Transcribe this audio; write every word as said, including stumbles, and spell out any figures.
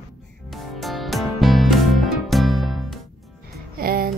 And